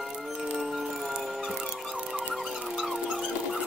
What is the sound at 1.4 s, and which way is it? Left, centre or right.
Music, centre.